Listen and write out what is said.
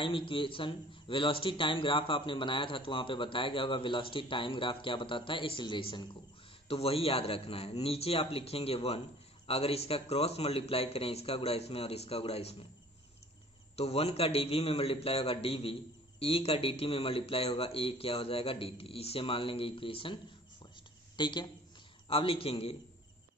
Equation velocity time graph आपने बनाया था तो वहाँ पे बताया गया होगा velocity time graph क्या बताता है, एक्सेलरेशन को, तो वही याद रखना है। नीचे आप लिखेंगे 1, अगर इसका क्रॉस मल्टीप्लाई करें, इसका गुणा इसमें और इसका गुणा इसमें, तो 1 का dv में मल्टीप्लाई होगा dv, ए का dt में मल्टीप्लाई होगा, ए क्या हो जाएगा dt। इसे मान लेंगे इक्वेशन फर्स्ट, ठीक है। अब लिखेंगे।